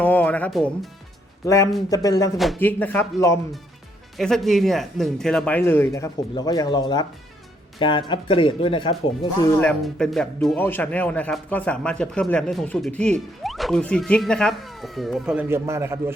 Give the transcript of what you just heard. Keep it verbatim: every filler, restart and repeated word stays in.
นะครับผม แรมจะเป็นแรม สิบหก กิกนะครับ ROM SSD เนี่ยหนึ่งเทราไบต์เลยนะครับผมแล้วก็ยังรองรับ การอัปเกรดด้วยนะครับผมก็คือแรมเป็นแบบ Dual Channel นะครับ ก็สามารถจะเพิ่มแรมได้สูงสุดอยู่ที่ หกสิบสี่กิกนะครับ โอ้โห เพิ่มแรมเยอะมากนะครับ Dual.